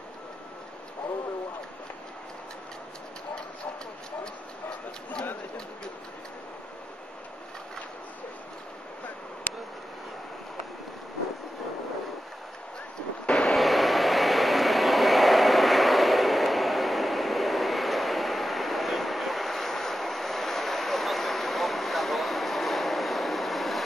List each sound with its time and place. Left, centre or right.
4.2 s a sound: centre
13.3 s vehicle: centre
13.6 s vehicle: centre